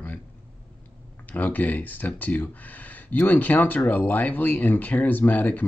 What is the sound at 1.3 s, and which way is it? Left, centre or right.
Speech, left.